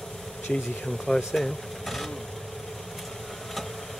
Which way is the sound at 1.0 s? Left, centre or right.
Centre.